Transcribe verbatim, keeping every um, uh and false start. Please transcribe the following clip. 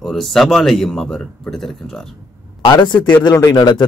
ஒரு சவாலையும் அவர் விடுத்திருக்கின்றார். அரசு தேர்தல் ஒன்றை நடத்த.